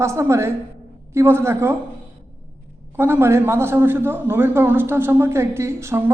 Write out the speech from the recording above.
5 নম্বরে কী বলছে দেখো, ক নম্বরে মাদ্রাসা অনুষ্ঠিত নবীনবরণ অনুষ্ঠান সম্পর্কে একটি সংবাদ।